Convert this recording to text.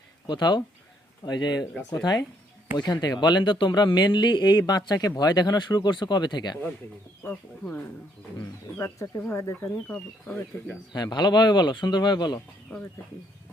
কোথাও ওই যে কোথায় ওইখান থেকে। বলেন তো, তোমরা মেনলি এই বাচ্চাকে ভয় দেখানো শুরু করছো কবে থেকে? হ্যাঁ, বাচ্চাকে ভয় দেখানি কবে থেকে? হ্যাঁ, ভালোভাবে বলো, সুন্দরভাবে বলো। কবে থেকে?